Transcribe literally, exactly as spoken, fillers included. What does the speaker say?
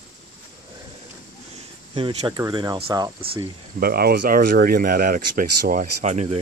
Let me check everything else out to see. But I was I was already in that attic space, so I, I knew the